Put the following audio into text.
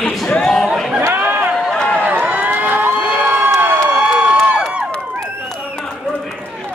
Knees for Paulie. Because I'm not worthy.